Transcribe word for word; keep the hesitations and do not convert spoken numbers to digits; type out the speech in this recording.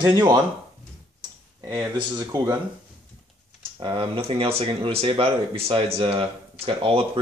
Continue on, and this is a cool gun. Um, nothing else I can really say about it besides uh, it's got all upgrades.